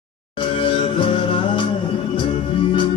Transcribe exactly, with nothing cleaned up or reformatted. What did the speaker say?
That I love you.